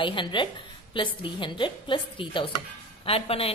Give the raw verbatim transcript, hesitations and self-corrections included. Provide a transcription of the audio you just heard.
Five hundred plus three hundred plus three thousand add பண்ண.